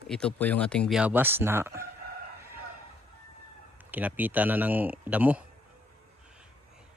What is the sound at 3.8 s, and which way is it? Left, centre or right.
Speech, centre.